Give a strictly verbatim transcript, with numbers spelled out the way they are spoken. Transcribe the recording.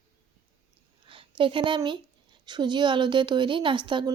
তো এখানে আমি সুজি ও আলু দিয়ে তৈরি নাস্তাগুলো।